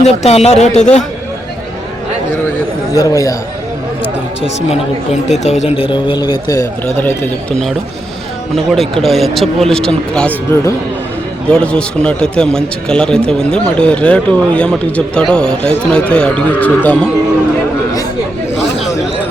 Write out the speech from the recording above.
చెప్తా అన్న రేట్ ఇది? 20. ఇది వచ్చేసి మనకు 20,000, 20,000 అయితే బ్రదర్ అయితే చెప్తున్నాడు. మనం కూడా ఇక్కడ HF Holstein cross breed దూడ చూసుకున్నట్టయితే మంచి కలర్ అయితే ఉంది. మరి రేటు ఏమటికి చెప్తాడో రైతునైతే అడిగి చూద్దాము.